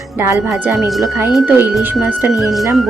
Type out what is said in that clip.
ডাল ভাজা আমি এগুলো খাইনি, তো ইলিশ মাছটা নিয়ে নিলাম।